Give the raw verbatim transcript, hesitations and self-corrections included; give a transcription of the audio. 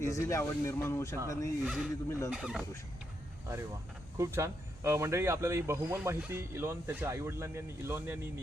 Easily आवड निर्माण होऊ शकते आणि इझिली तुम्ही लर्न पण करू शकता. अरे वा, खूप छान. अ, मंडळी, आपल्याला ही बहुमोल माहिती इलॉन, त्याच्या आईवडिलांनी आणि इलॉन यांनी.